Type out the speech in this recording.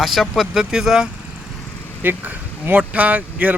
अशा पद्धतीचा एक मोठा घेर.